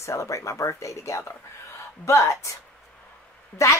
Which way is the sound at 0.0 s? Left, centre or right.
Left.